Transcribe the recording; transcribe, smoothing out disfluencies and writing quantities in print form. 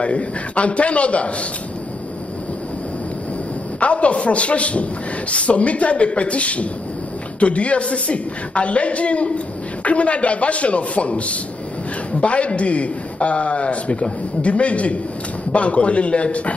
And 10 others, out of frustration, submitted a petition to the EFCC alleging criminal diversion of funds by the Speaker. Dimeji Bankole-led